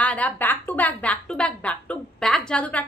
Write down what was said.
Back to back, back to back, back to back जादू।